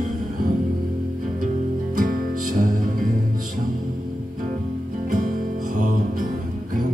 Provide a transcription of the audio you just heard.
세상.